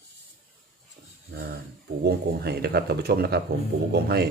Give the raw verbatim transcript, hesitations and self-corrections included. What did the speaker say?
อ่าปู่วงกลมให้นะครับท่านผู้ชมนะครับ ผมปู่วงกลมให้